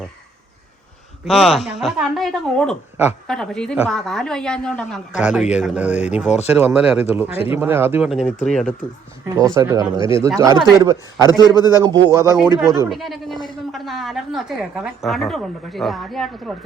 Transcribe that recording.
പിന്നെ ഞങ്ങളെ കണ്ടാ ഇതങ്ങ് ഓടും കേട്ടോ. പക്ഷെ ഇതിന് കാല് വയ്യാഞ്ഞോണ്ട് അങ്ങ് കാല് വയ്യാതില്ല. അതെ, ഇനി ഫോറസ്റ്റുകാർ വന്നാലേ അറിയത്തുള്ളൂ. ശരിക്കും പറഞ്ഞാൽ ആദ്യമായിട്ട് ഞാൻ ഇത്രയും അടുത്ത് ക്ലോസ് ആയിട്ട് കാണുന്നത്. കാര്യം ഇത് അടുത്ത് വരുമ്പോൾ ഇതങ്ങ് അതങ്ങ് ഓടി പോകത്തേ ഉള്ളൂ. കുടിക്കാനൊക്കെ ഇങ്ങനെ വരുമ്പം കിടന്ന് അലർന്ന് ഒച്ച കേൾക്കാവേ, കണ്ടിട്ടുമുണ്ട്. പക്ഷെ ഇത് ആദ്യമായിട്ട് ഇത്ര.